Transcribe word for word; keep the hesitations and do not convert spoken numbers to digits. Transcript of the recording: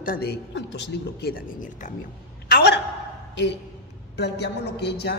De cuántos libros quedan en el camión. Ahora, eh, planteamos lo que es ya.